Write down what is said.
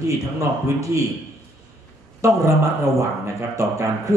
ที่ทั้งนอกพื้นที่ ต้องระมัดระวังนะครับต่อการเคลื่อน